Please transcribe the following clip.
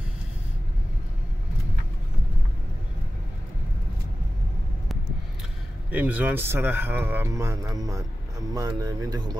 Imzuren ṣṣaraḥa, ɛemman, ɛemman, ɛemman, min dakum